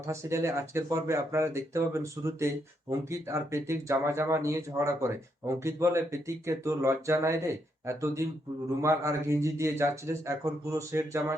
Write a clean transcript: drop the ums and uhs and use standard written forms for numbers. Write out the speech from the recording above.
কথা সিরিয়ালে আজকের পর্বে আপনারা দেখতে পাবেন শুরুতেই অঙ্কিত আর প্রতীক জামা জামা নিয়ে ঝগড়া করে। অঙ্কিত বলে প্রতীককে, তোর লজ্জা নাই রে, এতদিন রুমাল আর গেঞ্জি দিয়ে যাচ্ছিলিস, এখন পুরো সেট জামা।